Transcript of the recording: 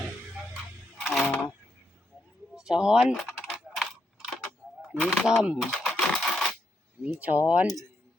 อ๋อ ช้อน มีส้อม มีช้อน